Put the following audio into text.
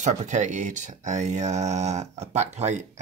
Fabricated a backplate.